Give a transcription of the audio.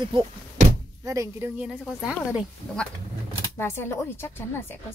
Dịch vụ gia đình thì đương nhiên nó sẽ có giá của gia đình, đúng không ạ? Và xe lỗi thì chắc chắn là sẽ có.